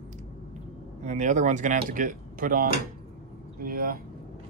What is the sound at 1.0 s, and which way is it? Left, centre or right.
Speech, right.